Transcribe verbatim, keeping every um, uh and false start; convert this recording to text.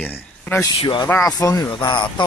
那雪大风雪大，到。